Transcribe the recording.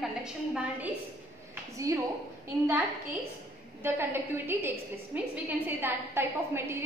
Conduction band is 0. In that case, the conductivity takes place. Means we can say that type of material.